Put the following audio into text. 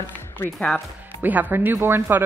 Recap. We have her newborn photo.